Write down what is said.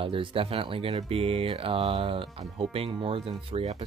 There's definitely going to be, I'm hoping, more than 3 episodes.